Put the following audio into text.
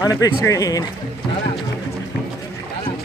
On the big screen.